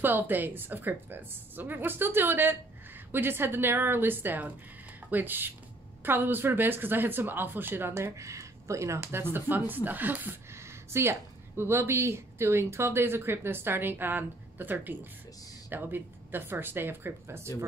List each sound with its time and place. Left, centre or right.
0.0 s speech: right